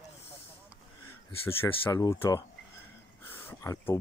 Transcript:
Adesso c'è il saluto al pubblico.